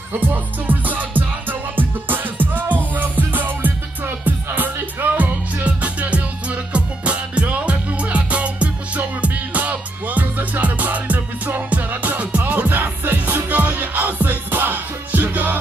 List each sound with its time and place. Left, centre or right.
0.3 s music: right